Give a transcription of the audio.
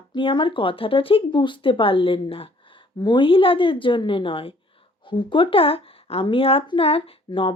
আপনি আমার কথাটা ঠিক বুঝতে পারলেন না। মহিলাদের জন্যে নয়, হুঁকোটা আমি আপনার।